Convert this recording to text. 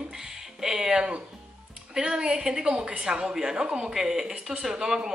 Pero también hay gente como que se agobia, ¿no? Como que esto se lo toma como